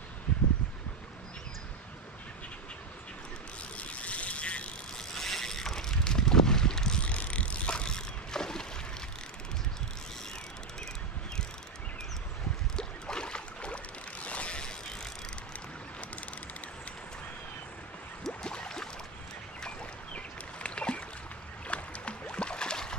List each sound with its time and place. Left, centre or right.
3.7 s vehicle: left
4.9 s a sound: centre
7.0 s vehicle: left; by 8.6 s centre
12.7 s boat: left
18.2 s a sound: left
20.2 s boat: left